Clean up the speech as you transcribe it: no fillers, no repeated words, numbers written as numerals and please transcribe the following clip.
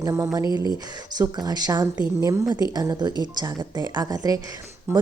ನಮ್ಮ ಮನೆಯಲ್ಲಿ ಸುಖ, ಶಾಂತಿ, ನೆಮ್ಮದಿ ಅನ್ನೋದು ಹೆಚ್ಚಾಗುತ್ತೆ. ಹಾಗಾದರೆ.